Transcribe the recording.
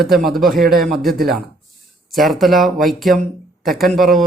മദ്ബഹയുടെ മധ്യത്തിലാണ്. ചേർത്തല, വൈക്കം, തെക്കൻ പറവൂർ.